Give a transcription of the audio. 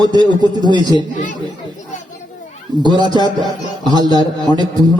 মধ্যে উপস্থিত হয়েছেন গোরাচাঁদ হালদার, অনেক পুরনো।